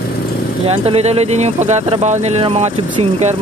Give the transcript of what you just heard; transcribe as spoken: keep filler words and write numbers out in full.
Yan, tuloy-tuloy din yung pagtatrabaho nila ng mga tube sinker.